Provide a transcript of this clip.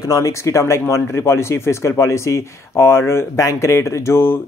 Economics की term like monetary policy, fiscal policy और bank rate जो।